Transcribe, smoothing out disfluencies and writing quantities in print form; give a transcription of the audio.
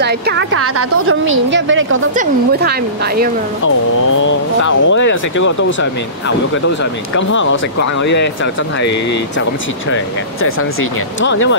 就係加價，但係多咗麵，跟住俾你覺得即係唔會太唔抵咁樣咯。哦，但係我咧就食咗個刀削麵，牛肉嘅刀削麵。咁可能我食慣嗰啲咧就真係就咁切出嚟嘅，即係新鮮嘅。可能因為。